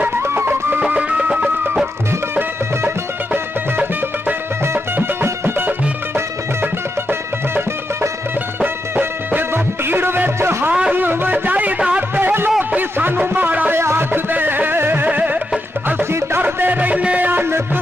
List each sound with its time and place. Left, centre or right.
0.2 s music: right
0.8 s music: right
4.3 s music: right
9.5 s music: right
12.2 s a sound: right
13.3 s music: right
13.7 s music: right
14.3 s music: right
15.0 s music: right
16.0 s music: right
16.4 s music: right
17.3 s music: right